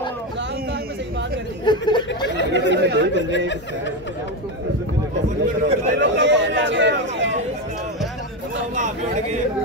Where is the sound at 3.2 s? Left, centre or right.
Left.